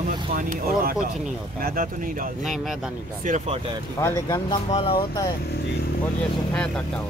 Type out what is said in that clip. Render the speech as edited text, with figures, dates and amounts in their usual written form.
नमक, पानी और आटा। कुछ नहीं होता। मैदा तो नहीं डालते? नहीं, मैदा नहीं डालते, सिर्फ आटा है। खाली गंदम वाला होता है जी, और ये सफ़ेद आटा।